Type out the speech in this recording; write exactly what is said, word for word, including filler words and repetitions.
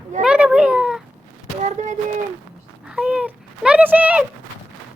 Nerede bu ya? Yardım edin. Hayır. Neredesin?